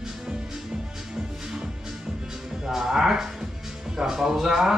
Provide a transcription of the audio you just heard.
Tak, taková pauza.